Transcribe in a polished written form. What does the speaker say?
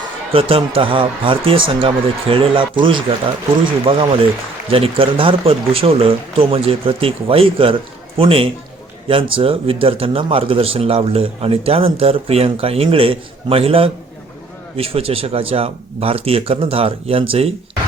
प्रथमतः भारतीय संघामध्ये खेळलेला पुरुष विभागामध्ये ज्यांनी कर्णधारपद भूषवलं तो म्हणजे प्रतीक वाईकर, पुणे यांचं विद्यार्थ्यांना मार्गदर्शन लाभलं. आणि त्यानंतर प्रियंका इंगळे, महिला विश्वचषकाच्या भारतीय कर्णधार यांचंही.